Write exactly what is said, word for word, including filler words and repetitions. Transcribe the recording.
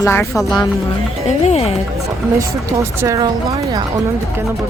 Falan var. Evet. Meşhur Toast Erol var ya, onun dükkanı burada.